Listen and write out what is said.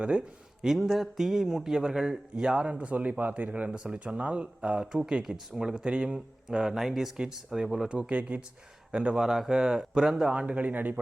இந்த தீயை மூட்டியவர்கள் யார் என்று சொல்லி பார்த்தீர்கள் என்று சொல்லி சொன்னால் 2K kids. உங்களுக்கு தெரியும், 90s kids, அதே போல் 2K kids என்றவாறாக பிறந்த ஆண்டுகளின் அடிப்படையில்.